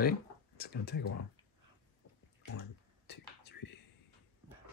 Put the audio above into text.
Ready? It's going to take a while. 1, 2, 3.